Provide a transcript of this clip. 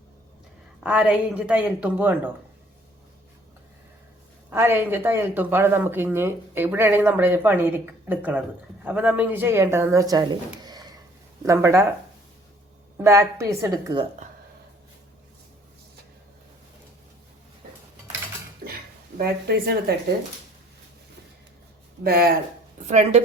അര ഇഞ്ച് തയ്യൽ തുമ്പ് കണ്ടോ? അര ഇഞ്ച് തയ്യൽ തുമ്പാണ് നമുക്ക് ഇനി ഇവിടെയാണെങ്കിൽ നമ്മുടെ പണി എടുക്കണത്. അപ്പോൾ നമ്മൾ ഇനി ചെയ്യേണ്ടതെന്ന് വെച്ചാൽ നമ്മുടെ ബാക്ക് പീസ് എടുക്കുക. ബാക്ക് പീസ് എടുത്തിട്ട് ഫ്രണ്ട്.